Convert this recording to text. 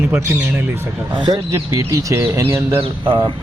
પરથી નિર્ણય લઈ શકાય. સાહેબ, જે પેટી છે એની અંદર.